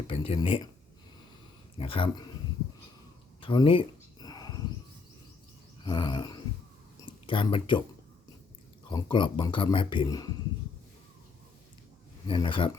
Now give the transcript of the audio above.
เป็นเช่นนี้ นะครับ คราวนี้ การบรรจบ ของกรอบบังคับแม่พิมพ์ เนี่ยนะครับ